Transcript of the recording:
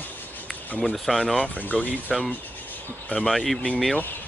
I'm going to sign off and go eat some of my evening meal.